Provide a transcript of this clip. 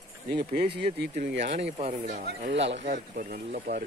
நீங்க பேசியே தீர்த்துருவீங்க. யானையை பாருங்கடா, நல்லா அழகா இருக்கு பாரு, நல்லா பாரு.